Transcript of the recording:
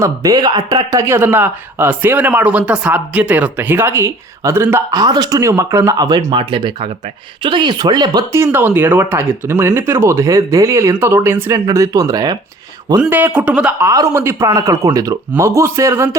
ಬೇಗ ಅಟ್ರಾಕ್ಟ್ ಆಗಿ ಅದನ್ನು ಸೇವನೆ ಮಾಡುವಂಥ ಸಾಧ್ಯತೆ ಇರುತ್ತೆ. ಹೀಗಾಗಿ ಅದರಿಂದ ಆದಷ್ಟು ನೀವು ಮಕ್ಕಳನ್ನು ಅವಾಯ್ಡ್ ಮಾಡಲೇಬೇಕಾಗತ್ತೆ. ಜೊತೆಗೆ ಈ ಸೊಳ್ಳೆ ಬತ್ತಿಯಿಂದ ಒಂದು ಎಡವಟ್ಟಾಗಿತ್ತು, ನಿಮಗೆ ನೆನಪಿರ್ಬೋದು. ದೆಹಲಿಯಲ್ಲಿ ಎಂಥ ದೊಡ್ಡ ಇನ್ಸಿಡೆಂಟ್ ನಡೆದಿತ್ತು ಅಂದರೆ, ಒಂದೇ ಕುಟುಂಬದ 6 ಮಂದಿ ಪ್ರಾಣ ಕಳ್ಕೊಂಡಿದ್ರು, ಮಗು ಸೇರಿದಂತೆ.